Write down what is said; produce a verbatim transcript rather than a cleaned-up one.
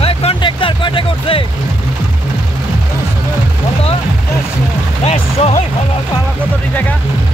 এই কন্ট্রাক্টর কয়টা করছে? কত? দেড়শো। হই হল কত টাকা?